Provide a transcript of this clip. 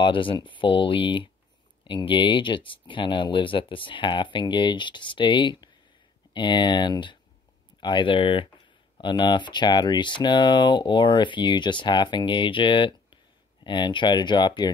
Doesn't fully engage. It kind of lives at this half engaged state, and either enough chattery snow, or if you just half engage it and try to drop your